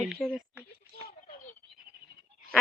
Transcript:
গেছে।